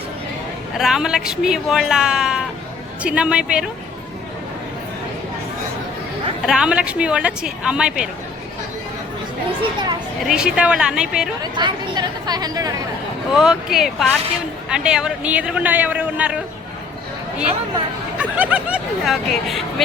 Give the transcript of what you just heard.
రామలక్ష్మి వాళ్ళ చిన్నమ్మాయి పేరు? రామలక్ష్మి వాళ్ళ అమ్మాయి పేరు? రిషిత వాళ్ళ అన్నయ్య పేరు? ఓకే, పార్థివ్ అంటే ఎవరు? నీ ఎదురుగుండా ఎవరు ఉన్నారు? ఓకే.